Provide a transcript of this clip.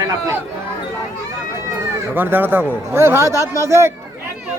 ওখানে দাঁড়া থাকো। ভাই দাঁত মাঝে।